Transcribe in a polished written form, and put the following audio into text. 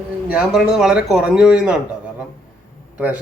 ഞാൻ പറയുന്നത് വളരെ കുറഞ്ഞു പോയി എന്നാണ് കേട്ടോ. കാരണം.